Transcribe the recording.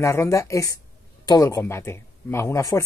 Una ronda es todo el combate, más una fuerza.